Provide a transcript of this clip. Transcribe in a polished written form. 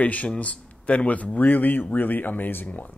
Than with really, really amazing ones.